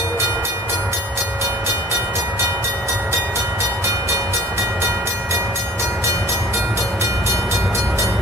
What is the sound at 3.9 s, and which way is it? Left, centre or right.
Train, right.